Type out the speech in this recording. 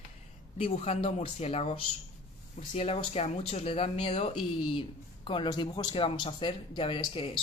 Dibujando murciélagos. Murciélagos que a muchos le dan miedo y con los dibujos que vamos a hacer ya veréis que